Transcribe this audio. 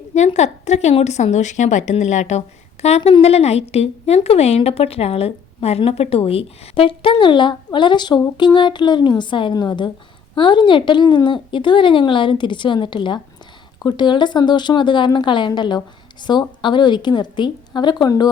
ഞങ്ങൾക്ക് അത്രയ്ക്ക് അങ്ങോട്ട് സന്തോഷിക്കാൻ പറ്റുന്നില്ല കേട്ടോ. കാരണം ഇന്നലെ നൈറ്റ് ഞങ്ങൾക്ക് വേണ്ടപ്പെട്ട ഒരാൾ മരണപ്പെട്ടു പോയി. പെട്ടെന്നുള്ള വളരെ ഷോക്കിംഗ് ആയിട്ടുള്ളൊരു ന്യൂസായിരുന്നു അത്. ആ ഒരു ഞെട്ടലിൽ നിന്ന് ഇതുവരെ ഞങ്ങളാരും തിരിച്ചു വന്നിട്ടില്ല. കുട്ടികളുടെ സന്തോഷം അത് കാരണം കളയണ്ടല്ലോ. സോ അവരെ ഒരുക്കി നിർത്തി അവരെ കൊണ്ടുപോകാൻ.